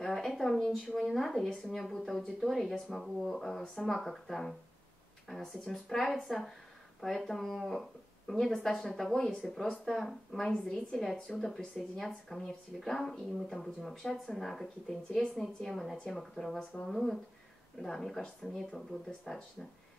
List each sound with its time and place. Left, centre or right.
0.0 s speech: centre
11.4 s speech: centre
16.5 s speech: left
16.9 s speech: centre